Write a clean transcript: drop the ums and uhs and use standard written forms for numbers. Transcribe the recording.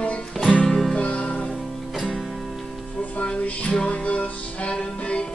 We thank you, God, for finally showing us how to make.